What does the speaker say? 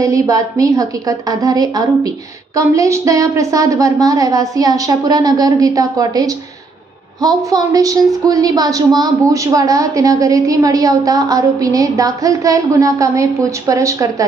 મળેલી બાતમી હકીકત આધારે આરોપી કમલેશ દયાપ્રસાદ વર્મા, રહેવાસી આશાપુરા નગર, ગીતા cottage, hope foundation સ્કૂલની બાજુમાં, ભુજવાડા, તેના ઘરેથી મળી આવતા આરોપીને દાખલ થયેલ ગુના કામે પૂછપરછ કરતા.